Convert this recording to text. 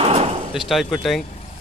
इस टाइप के टैंक।